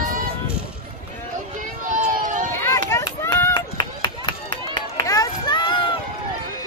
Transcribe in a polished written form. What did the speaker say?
Yeah, go Sloan! Go Sloan!